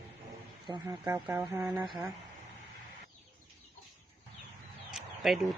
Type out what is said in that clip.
ก็5995นะคะ ไปดู